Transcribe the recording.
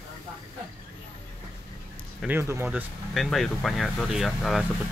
Ini untuk mode standby rupanya, sorry ya salah sebut.